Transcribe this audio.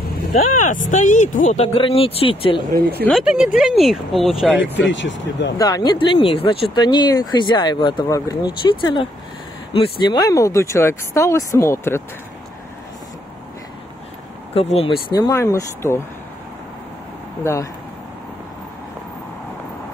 Да, стоит вот ограничитель. Но это не для них получается. Электрический, да. Да, не для них. Значит, они хозяева этого ограничителя. Мы снимаем, молодой человек встал и смотрит. Кого мы снимаем и что. Да.